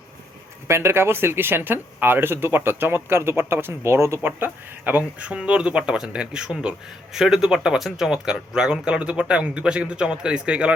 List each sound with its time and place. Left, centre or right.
0.7 s speech: right
4.3 s a man's voice: right